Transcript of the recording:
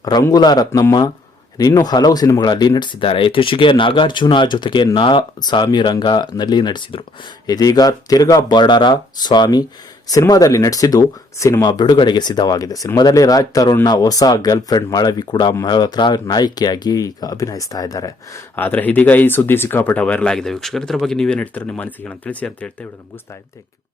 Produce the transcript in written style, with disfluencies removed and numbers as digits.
ರಂಗುಲ ರತ್ನಮ್ಮ, ಇನ್ನೂ ಹಲವು ಸಿನಿಮಾಗಳಲ್ಲಿ ನಟಿಸಿದ್ದಾರೆ. ಇತ್ತೀಚೆಗೆ ನಾಗಾರ್ಜುನ ಜೊತೆಗೆ ನಾ ಸಾಮಿ ರಂಗನಲ್ಲಿ ನಟಿಸಿದರು. ಇದೀಗ ತಿರ್ಗಾ ಬಡರ ಸ್ವಾಮಿ ಸಿನಿಮಾದಲ್ಲಿ ನಟಿಸಿದ್ದು, ಸಿನಿಮಾ ಬಿಡುಗಡೆಗೆ ಸಿದ್ಧವಾಗಿದೆ. ಸಿನಿಮಾದಲ್ಲಿ ರಾಜ್ ತರುಣ್ನ ಹೊಸ ಗರ್ಲ್ ಫ್ರೆಂಡ್ ಮಾಳವಿ ಕೂಡ ಮಲ್ಹೋತ್ರಾ ನಾಯಕಿಯಾಗಿ ಈಗ ಅಭಿನಯಿಸ್ತಾ ಇದ್ದಾರೆ. ಆದರೆ ಇದೀಗ ಈ ಸುದ್ದಿ ಸಿಕ್ಕಾಪಟ್ಟೆ ವೈರಲ್ ಆಗಿದೆ. ವೀಕ್ಷಕರ, ಇದರ ಬಗ್ಗೆ ನೀವೇನು ಹೇಳ್ತೀರಾ? ನಿಮ್ಮ ಅನಿಸಿಕೆಗಳನ್ನು ತಿಳಿಸಿ ಅಂತ ಹೇಳ್ತಾ ವಿಡಿಯೋ ಮುಗಿಸ್ತಾ ಇದ್ದೀನಿ. Thank you.